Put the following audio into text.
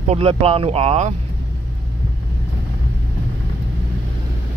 Podle plánu A.